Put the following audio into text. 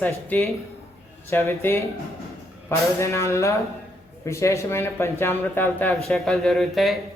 షష్ఠి, చవితి పర్వదినాల్లో విశేషమైన పంచామృతాలతో అభిషేకాలు జరుగుతాయి.